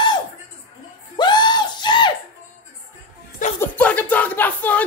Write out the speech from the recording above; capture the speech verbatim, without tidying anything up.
Woo! Shit! That's what the fuck I'm talking about, son!